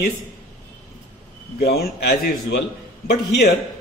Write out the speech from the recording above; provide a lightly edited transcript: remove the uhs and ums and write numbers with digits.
Is ground as usual, but here